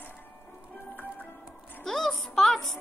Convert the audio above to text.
Little spots.